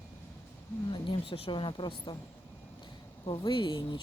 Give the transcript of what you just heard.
Надіємося, що вона просто повиє і нічого.